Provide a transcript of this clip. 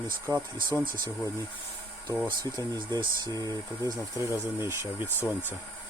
Скат і сонце сьогодні, то освітленість десь приблизно в 3 рази нижча від сонця.